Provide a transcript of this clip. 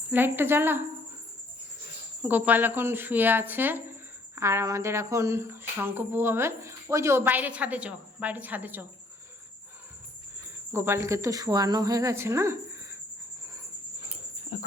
লাইটটা জ্বালা। গোপাল এখন শুয়ে আছে, আর আমাদের এখন শঙ্কপু হবে। ওই যে বাইরে ছাদে চ, বাইরে ছাদে চ। গোপালকে তো শোয়ানো হয়ে গেছে না।